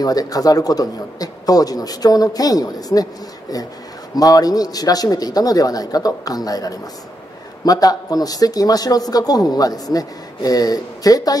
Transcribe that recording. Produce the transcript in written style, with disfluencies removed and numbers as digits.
庭で飾ることによって当時の首長の権威をですね、周りに知らしめていたのではないかと考えられます。またこの史跡今城塚古墳はですね、携帯